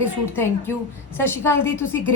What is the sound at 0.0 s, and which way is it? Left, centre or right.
A woman's voice, centre.